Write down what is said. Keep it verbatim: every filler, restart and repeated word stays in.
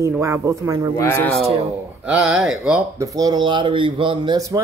Wow, both of mine were losers too. Wow. All right. Well, the Florida Lottery won this one.